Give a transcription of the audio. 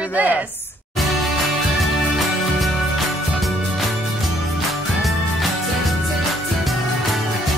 This.